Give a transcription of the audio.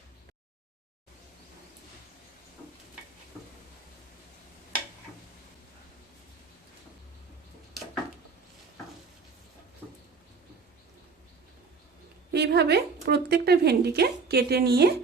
এইভাবে প্রত্যেকটা ভেন্ডিকে কেটে নিয়ে।